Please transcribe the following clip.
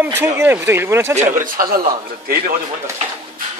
초기에 무조건 1분은 천천히. 그래 살살 나. 그래 데이비 어제 보니까.